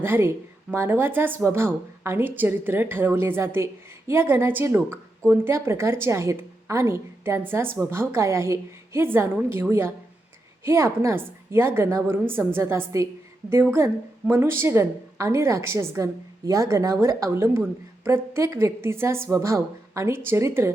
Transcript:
आधारे मानवाचा स्वभाव आणि चरित्र ठरवले जाते. या गणाचे लोक कोणत्या प्रकारचे आहेत आणि त्यांचा स्वभाव काय आहे हे जाणून घेऊया. हे आपणास या गणावरून समजत असते. देवगण, मनुष्यगण आणि राक्षसगण या गणावर अवलंबून प्रत्येक व्यक्तीचा स्वभाव आणि चरित्र.